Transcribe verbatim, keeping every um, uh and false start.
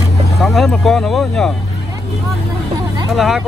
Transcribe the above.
Xong hết một con rồi nhở? Hay là hai con?